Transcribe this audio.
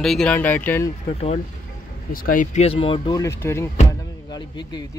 Grand i10 petrol, इसका EPS module, steering column, गाड़ी भीग गई थी।